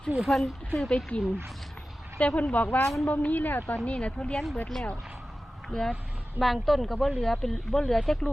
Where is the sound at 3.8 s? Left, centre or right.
Centre.